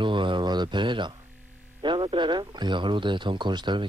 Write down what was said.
Hallo, var det Pereira? Ja, det er Pereira. Ja, hallo, det er Tom Kåre Størvik.